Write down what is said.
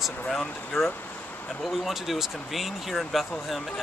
And around Europe. And what we want to do is convene here in Bethlehem.